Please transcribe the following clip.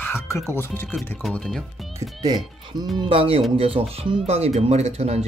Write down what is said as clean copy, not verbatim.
다 클 거고 성체급이 될 거거든요. 그때 한 방에 옮겨서 한 방에 몇 마리가 태어나는지.